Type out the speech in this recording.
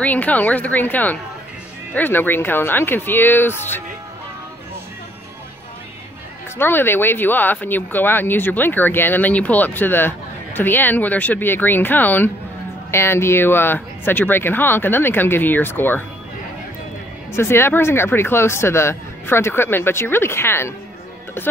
Green cone. Where's the green cone? There's no green cone. I'm confused. Because normally they wave you off and you go out and use your blinker again, and then you pull up to the end where there should be a green cone, and you set your brake and honk, and then they come give you your score. So see, that person got pretty close to the front equipment, but you really can.